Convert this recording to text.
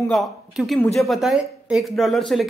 क्योंकि मुझे पता है $1 से लेकर।